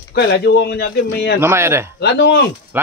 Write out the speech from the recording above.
Bukan laju wong nya ke main. Nama ya deh. Lanung.